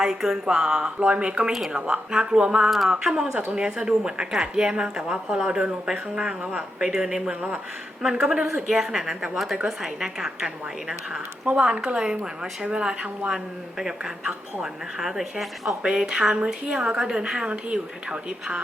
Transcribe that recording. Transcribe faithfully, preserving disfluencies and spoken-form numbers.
ลเกินกว่าร้อยเมตรก็ไม่เห็นแล้วอะน่ากลัวมาก ถ้ามองจากตรงเนี้ยจะดูเหมือนอากาศแย่มาก แต่ว่าพอเราเดินลงไปข้างล่างแล้วอะไปเดินในเมืองแล้วอะมันก็ไม่ได้รู้สึกแย่ขนาดนั้น แต่ว่าแต่ก็ใส่หน้ากากกันไว้นะคะ เมื่อวานก็เลยเหมือนว่าใช้เวลาทั้งวันไปกับการพักผ่อนนะคะ แต่แค่ออกไปทานมื้อเที่ยงแล้วก็เดินห้างที่อยู่แถวๆที่พัก